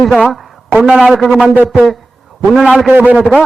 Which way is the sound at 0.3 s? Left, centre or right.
Centre.